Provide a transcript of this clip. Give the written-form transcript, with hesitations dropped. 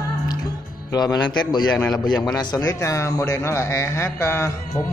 Rồi mình đang test bộ dàn này là bộ dàn Panasonic, model nó là EH40.